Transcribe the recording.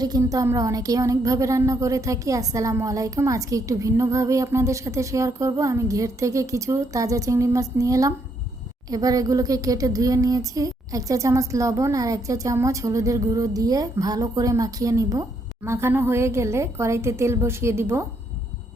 কিন্তু আমরা অনেকেই অনেকভাবে রান্না করে থাকি। আসসালামু আলাইকুম। আজকে একটু ভিন্নভাবেই আপনাদের সাথে শেয়ার করব। আমি ঘের থেকে কিছু তাজা চিংড়ি মাছ নিয়ে এলাম। এবার এগুলোকে কেটে ধুয়ে নিয়েছি। 1 চা চামচ লবণ আর 1 চা চামচ হলুদের গুঁড়ো দিয়ে ভালো করে মাখিয়ে নিব। মাখানো হয়ে গেলে কড়াইতে তেল বসিয়ে দিব।